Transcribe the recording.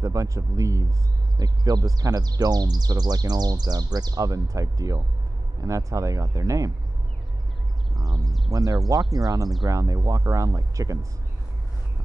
A bunch of leaves. They build this kind of dome, sort of like an old brick oven type deal. And that's how they got their name. When they're walking around on the ground, they walk around like chickens.